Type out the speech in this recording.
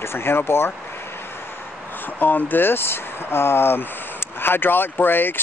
Different handlebar on this. Hydraulic brakes.